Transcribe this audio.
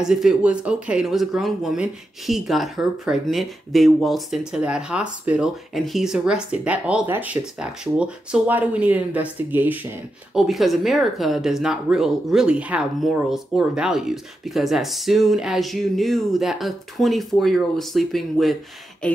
As if it was okay and it was a grown woman. He got her pregnant. They waltzed into that hospital and he's arrested. All that shit's factual. So why do we need an investigation? Oh, because America does not really have morals or values. Because as soon as you knew that a 24-year-old was sleeping with a